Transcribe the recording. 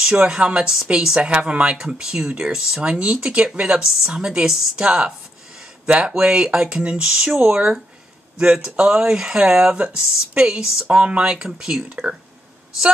Sure how much space I have on my computer, so I need to get rid of some of this stuff. That way I can ensure that I have space on my computer. So